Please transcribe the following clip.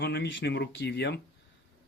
Ергономічним руків'ям.